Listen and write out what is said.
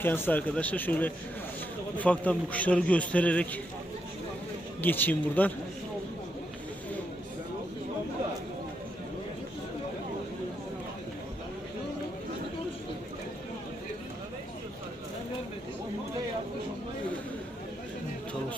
Kendisi arkadaşlar şöyle ufaktan bu kuşları göstererek geçeyim buradan. Tavus.